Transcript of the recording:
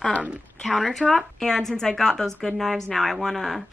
countertop. And since I got those good knives now, I wanna